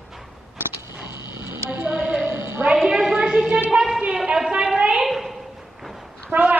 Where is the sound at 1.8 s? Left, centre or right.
Right.